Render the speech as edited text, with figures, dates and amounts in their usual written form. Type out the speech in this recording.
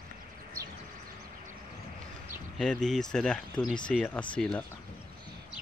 هذه سلاحف تونسية أصيلة.